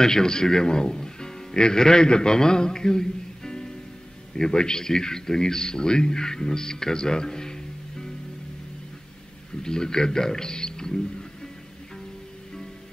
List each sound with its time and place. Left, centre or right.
0.0 s a man's voice: left
9.6 s a man's voice: left